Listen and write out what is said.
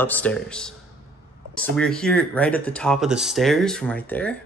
Upstairs. So we're here right at the top of the stairs from right there.